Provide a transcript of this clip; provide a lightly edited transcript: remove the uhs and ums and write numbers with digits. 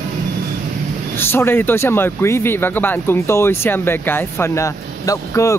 Sau đây thì tôi sẽ mời quý vị và các bạn cùng tôi xem về cái phần động cơ.